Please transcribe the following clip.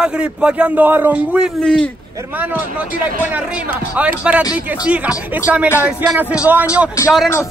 Hagrid paqueando a Ron Weasley. Hermano, no tiráis buena rima. A ver, párate y que siga. Esa me la decían hace 2 años y ahora no.